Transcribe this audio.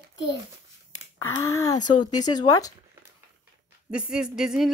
This. Ah, so this is what? This is Disney.